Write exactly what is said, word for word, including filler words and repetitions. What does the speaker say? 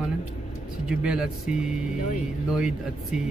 Si Jubel at si Lloyd, Lloyd at si